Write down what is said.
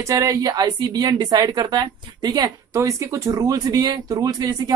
है ये ICBN decide करता है, ठीक है। तो इसके कुछ रूल्स भी हैं, तो रूल्स के जैसे कि